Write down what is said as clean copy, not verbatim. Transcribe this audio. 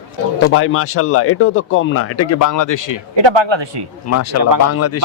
তো ভাই মাশাল্লাহ, এটাও তো কম না, এটা কি বাংলাদেশি? এটা বাংলাদেশি। মাশাল্লাহ, বাংলাদেশি।